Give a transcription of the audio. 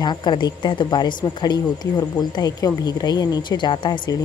झाँक कर देखता है तो बारिश में खड़ी होती है और बोलता है क्यों भीग रही है। नीचे जाता है सीढ़ी।